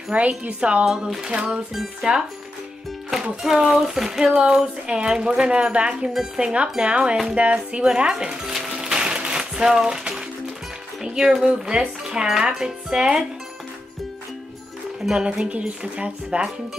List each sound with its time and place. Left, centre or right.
0.1 s a woman's voice: right
0.8 s speech: centre
1.3 s a woman's voice: right
3.1 s a woman's voice: centre; by 7.8 s right
7.8 s music: centre
11.1 s speech: centre
15.1 s a woman's voice: centre